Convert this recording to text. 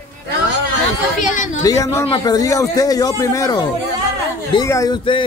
Diga Norma, pero diga usted, yo primero. Diga usted.